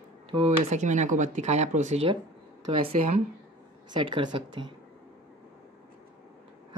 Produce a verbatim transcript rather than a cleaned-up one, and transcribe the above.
तो जैसा कि मैंने आपको दिखाया प्रोसीजर, तो ऐसे हम सेट कर सकते हैं।